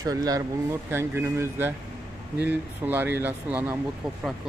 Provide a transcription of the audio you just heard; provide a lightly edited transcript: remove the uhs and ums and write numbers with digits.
Çöller bulunurken günümüzde Nil sularıyla sulanan bu topraklar.